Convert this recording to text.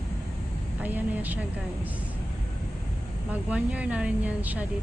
Ayan na siya, guys. Mag 1 year na rin yan siya dito.